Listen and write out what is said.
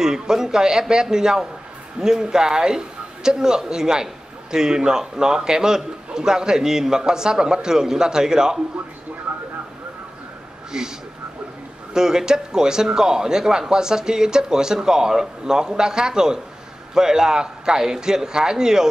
Vẫn cái FPS như nhau, nhưng cái chất lượng hình ảnh thì nó kém hơn. Chúng ta có thể nhìn và quan sát bằng mắt thường, chúng ta thấy cái đó. Từ cái chất của cái sân cỏ nhé, các bạn quan sát kỹ cái chất của cái sân cỏ nó cũng đã khác rồi. Vậy là cải thiện khá nhiều.